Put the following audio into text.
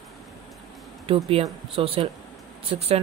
2 PM social 6.